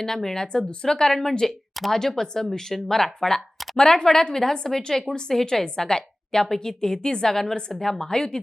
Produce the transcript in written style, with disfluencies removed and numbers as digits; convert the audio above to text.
मिळण्याचं दुसरं कारण म्हणजे भाजपचं मिशन मराठवाडा. मराठवाड्यात विधानसभेच्या एकूण 46 जागा आहेत. त्यापैकी 33 जागांवर सध्या महायुतीचं.